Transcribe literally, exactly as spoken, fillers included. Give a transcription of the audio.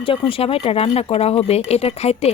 যখন সেমাইটা রান্না করা হবে, এটা খাইতে।